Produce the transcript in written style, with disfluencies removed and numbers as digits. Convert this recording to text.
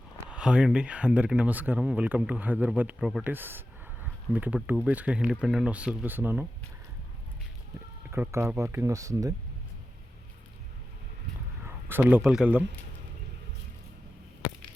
Hi అండి, అందరికీ నమస్కారం. Welcome to Hyderabad properties. మీకు ఇప్పుడు 2 BHK independent house చూపిస్తున్నాను. ఇక్కడ కార్ పార్కింగ్ వస్తుంది. ఒకసారి లోపలికి వెళ్దాం.